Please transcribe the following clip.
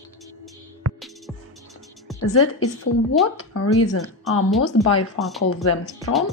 That is for what reason are most by far call them strong.